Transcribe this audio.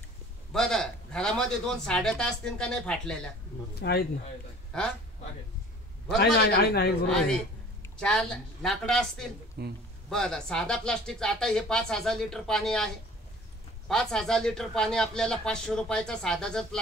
बरं, घरामध्ये दोन साड्या तर असतील का नाही फाटलेल्या? आहेत ना. हा, बरोबर आहे का आहे ना, आहे ना, आहे, बरोबर. आहे. चार लाकडं असतील. बरं, साधा प्लास्टिक. आता हे 5000 लिटर पाणी आहे. 5000 लिटर पाणी आपल्याला 500 रुपयाचा साधा जर.